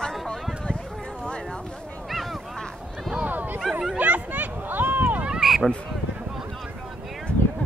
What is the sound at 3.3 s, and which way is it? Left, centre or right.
Bow-wow, right.